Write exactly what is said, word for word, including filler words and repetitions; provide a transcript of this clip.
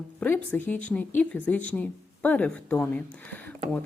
При психічній і фізичній перевтомі. От.